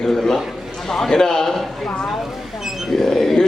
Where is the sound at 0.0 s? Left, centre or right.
Centre.